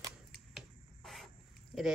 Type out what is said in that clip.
It